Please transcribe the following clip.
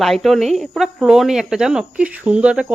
লাইটও নেই, পুরো কলোনি একটা, জানো কি সুন্দর একটা।